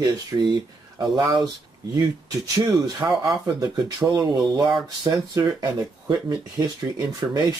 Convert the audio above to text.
History allows you to choose how often the controller will log sensor and equipment history information.